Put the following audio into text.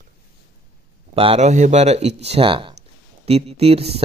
ପାର ହେବାର ଇଚ୍ଛା ତିତୀର୍ଷା।